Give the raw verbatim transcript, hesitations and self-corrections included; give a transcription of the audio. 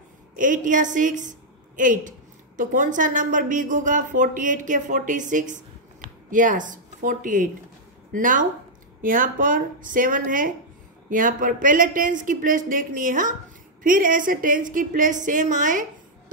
Eight या six? Eight. तो कौन सा नंबर बिग होगा, फोर्टी एट के forty six? Yes, forty eight. Now यहाँ पर सेवन है, यहाँ पर पहले टेंस की प्लेस देखनी है, हाँ, फिर ऐसे टेंस की प्लेस सेम आए।